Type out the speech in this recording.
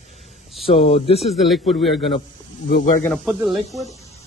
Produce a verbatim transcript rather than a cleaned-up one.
So this is the liquid we are gonna, we're gonna put the liquid.